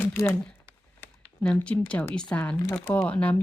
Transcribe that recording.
เพื่อนๆน้ำจิ้มแจ่วอีสานแล้วก็น้ำ